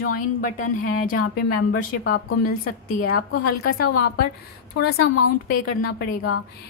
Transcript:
Join button है जहाँ पे मेंबरशिप आपको मिल सकती है। आपको हल्का सा वहाँ पर थोड़ा सा अमाउंट पे करना पड़ेगा।